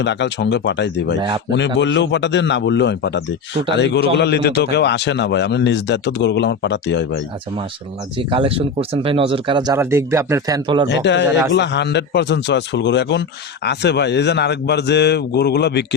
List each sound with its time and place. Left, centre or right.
0.0 s speech: left
8.2 s speech: right
10.8 s a man's voice: left